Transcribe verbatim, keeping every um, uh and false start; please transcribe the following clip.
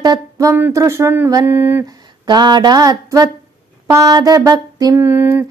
तत्त्वं तु शृण्वन् गाढात्वत्पादभक्तिं।